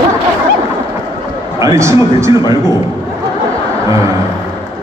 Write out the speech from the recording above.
아니, 침은 뱉지는 말고. 예.